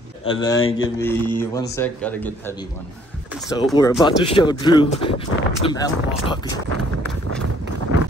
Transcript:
And then give me 1 sec, gotta get heavy one. So we're about to show Drew the Malinois puppy.